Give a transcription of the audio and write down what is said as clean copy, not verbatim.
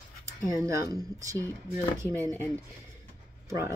And she really came in and brought a